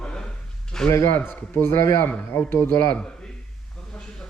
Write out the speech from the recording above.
Elegancko. Pozdrawiamy. Auto od Olany.